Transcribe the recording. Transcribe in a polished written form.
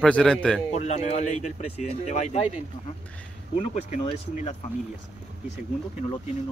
Presidente? Por la nueva ley del presidente Biden. Ajá. Uno, pues que no desune las familias. Y segundo, que no lo tiene uno.